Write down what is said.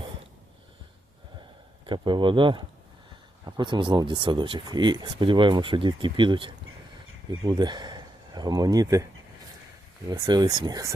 КП "Вода", а потім знов дитсадочок. І сподіваємося, що дітки підуть і буде гомоніти і веселий сміх.